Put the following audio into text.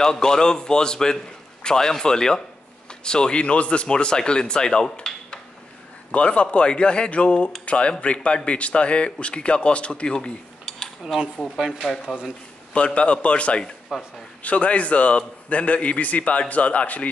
Gaurav was with Triumph earlier, so he knows this motorcycle inside out. Gaurav, आपको idea है जो Triumph brake pad बेचता है उसकी क्या cost होती होगी? Around 4.5 thousand per side. Per side. So guys, then the EBC pads are actually